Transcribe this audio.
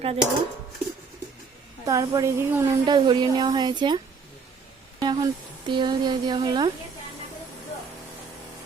দেবো। তারপর এদিকে উনুনটা ধরিয়ে নেওয়া হয়েছে। এখন তেল দিয়ে দেওয়া হলো।